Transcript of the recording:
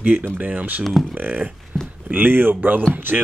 Get them damn shoes, man. Live, brother. Just